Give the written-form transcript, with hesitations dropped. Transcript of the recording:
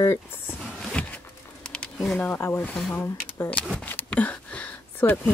Even though I work from home, but sweatpants.